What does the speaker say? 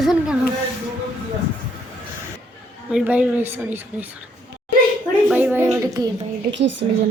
কেন? ভাই ভাই ভাই, sorry sorry sorry ভাই ভাই, ওটা কি ভাই, এটা কি ছিল?